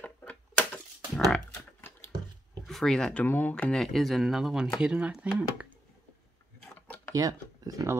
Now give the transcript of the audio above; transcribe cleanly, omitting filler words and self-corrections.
Alright. Free that Doomork, and there is another one hidden, I think. Yep, there's another